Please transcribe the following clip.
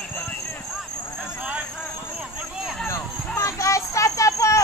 Come on, guys, stop that ball.